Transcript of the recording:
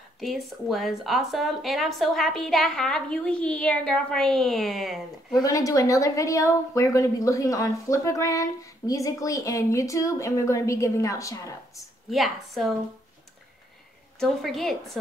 This was awesome, and I'm so happy to have you here, girlfriend. We're going to do another video. We're going to be looking on Flipagram, Musical.ly, and YouTube, and we're going to be giving out shout-outs. Yeah, so don't forget.